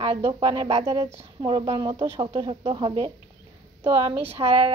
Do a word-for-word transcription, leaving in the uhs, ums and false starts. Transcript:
আর দোকানের বাজারে মোরব্বার মতো শক্ত শক্ত হবে। তো আমি সারা।